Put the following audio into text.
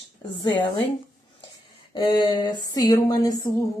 Зелень, сир у мене сулугуні.